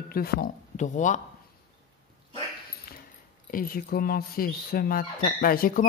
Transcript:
De fond droit. Et j'ai commencé ce matin, j'ai commencé.